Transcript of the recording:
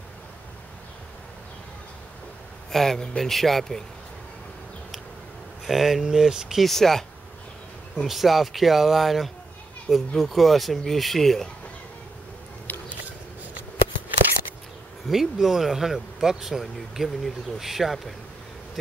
I haven't been shopping. And Miss Kisa from South Carolina with Blue Cross and Blue Shield. Me blowing $100 on you, giving you to go shopping.